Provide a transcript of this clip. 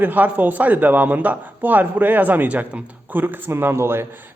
Bir harf olsaydı devamında bu harfi buraya yazamayacaktım. Kuru kısmından dolayı.